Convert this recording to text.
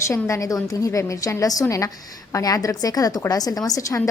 शेंगदाणे, 2-3 हिरव्या मिरच्या आणि लसूण आहे ना, आणि अद्रकचा एखादा तुकडा असेल तर मस्त छान.